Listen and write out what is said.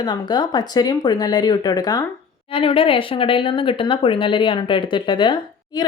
നമുക്ക് പച്ചരിയും പുഴുങ്ങലരിയും ഇട്ട് കൊടുക്കാം. ഞാനിവിടെ റേഷൻ കടയിൽ നിന്ന് കിട്ടുന്ന പുഴുങ്ങലരിയാണ് കേട്ടോ എടുത്തിട്ടത്. ഈ